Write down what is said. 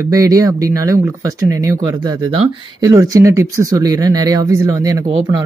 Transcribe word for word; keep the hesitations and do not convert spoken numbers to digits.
Web ID அப்படின்னாலே உங்களுக்கு first நினைவுக்கு வருது அதுதான். இதில் ஒரு சின்ன டிப்ஸ் சொல்லிடுறேன். நிறைய ஆஃபீஸில் வந்து எனக்கு ஓப்பன்.